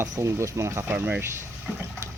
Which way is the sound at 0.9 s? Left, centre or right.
Right.